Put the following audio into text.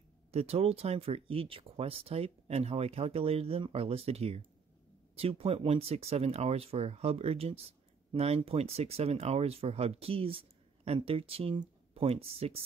The total time for each quest type and how I calculated them are listed here. 2.167 hours for hub urgents, 9.67 hours for hub keys, and 13.6.